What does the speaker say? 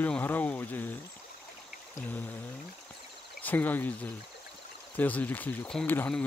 활용하라고 이제 생각이 이제 돼서 이렇게 이제 공개를 하는.